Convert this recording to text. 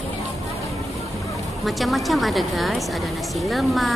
Macam-macam ada guys, ada nasi lemak.